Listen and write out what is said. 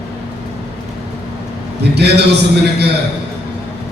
പിറ്റേ ദിവസം നിനക്ക്.